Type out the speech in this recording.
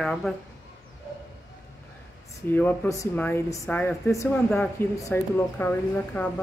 Se eu aproximar, ele sai. Até se eu andar aqui, sair do local, eles acabam.